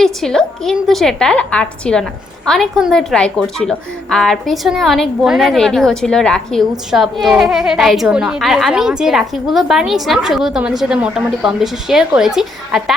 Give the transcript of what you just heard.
ছিল, কিন্তু সেটা আর আটছিল না, অনেকক্ষণ ধরে ট্রাই করছিল। আর পেছনে অনেক বোনরা রেডি হচ্ছিল, রাখি উৎসব তো তাই জন্য। আর আমি যে রাখিগুলো বানিয়েছিলাম সেগুলো তোমাদের সাথে মোটামুটি কম বেশি শেয়ার করেছি। আর।